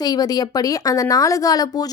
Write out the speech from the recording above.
செய்வது எப்படி, அந்த 4 கால பூஜை.